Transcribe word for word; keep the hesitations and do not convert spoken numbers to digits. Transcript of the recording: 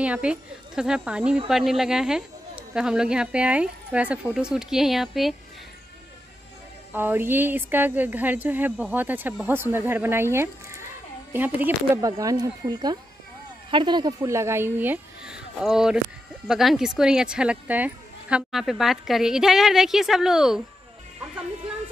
यहाँ पे थोड़ा थोड़ा पानी भी पड़ने लगा है, तो हम लोग यहाँ पे आए, थोड़ा सा फ़ोटो शूट किए हैं यहाँ पे। और ये इसका घर जो है बहुत अच्छा, बहुत सुंदर घर बनाई है। यहाँ पे देखिए पूरा बगान है फूल का, हर तरह का फूल लगाई हुई है। और बगान किसको नहीं अच्छा लगता है। हम यहाँ पे बात करें, इधर इधर देखिए सब लोग।